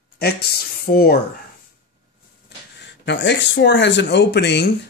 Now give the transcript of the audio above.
X4. Now X4 has an opening.